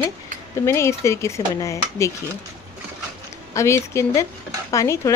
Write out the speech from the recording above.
तो मैंने इस तरीके से बनाया है। देखिए अभी इसके अंदर पानी थोड़ा।